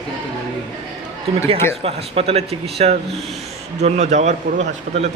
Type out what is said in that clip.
তুমি কি হাসপাতালে চিকিৎসার জন্য যাওয়ার পরেও হাসপাতালে?